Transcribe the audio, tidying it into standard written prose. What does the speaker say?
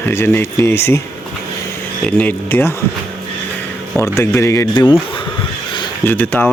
এই যে নেট নিয়ে এসেছি, এই নেট দিয়া অর্ধেক ব্যারিকেড দিব, যদি তাও।